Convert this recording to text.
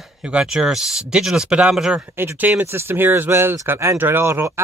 You've got your digital speedometer, entertainment system here as well. It's got Android Auto,